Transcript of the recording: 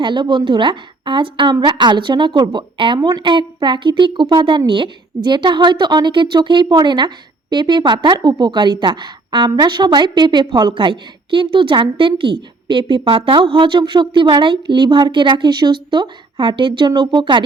Hello বন্ধুরা, আজ আমরা আলোচনা করব এমন এক প্রাকৃতিক উপাদান নিয়ে যেটা হয়তো অনেকের চোখেই পড়ে না, পেঁপে পাতার উপকারিতা। আমরা সবাই পেঁপে ফল খাই, কিন্তু জানতেন কি পেঁপে পাতাও হজম শক্তি বাড়ায়, লিভারকে রাখে সুস্থ, হার্টের জন্য উপকারী।